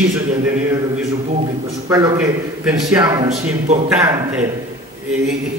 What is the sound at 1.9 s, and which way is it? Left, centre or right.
A man's voice, centre.